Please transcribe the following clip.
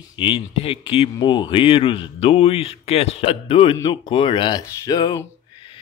Até que morreram os dois com essa dor no coração.